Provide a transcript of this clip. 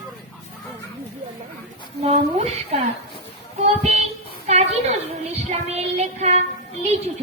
নমস্কার। কবি কাজী নজরুল ইসলামের লেখা লিচু।